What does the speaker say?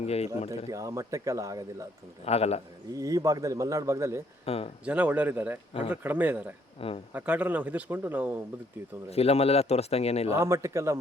ಇದು ಮಾಡ್ತಾರೆ? ಆ ಮಟ್ಟಕ್ಕೆಲ್ಲ ಆಗೋದಿಲ್ಲ ತೊಂದರೆ. ಆಗಲ್ಲ. ಈ ಭಾಗದಲ್ಲಿ, ಮಲೆನಾಡು ಭಾಗದಲ್ಲಿ ಜನ ಒಳ್ಳೆಯವರಿದ್ದಾರೆ, ಕಳ್ಳರು ಕಡಿಮೆ ಇದ್ದಾರೆ. ಆ ಕಳ್ಳರು ನಾವು ಹೆದರ್ಸ್ಕೊಂಡು ನಾವು ಬದುಕ್ತೀವಿ, ತೊಂದರೆ. ಫಿಲಮಲ್ಲೆಲ್ಲ ತೋರಿಸ್ದಂಗೆ ಏನಿಲ್ಲ. ಆ ಮಟ್ಟಕ್ಕೆಲ್ಲ.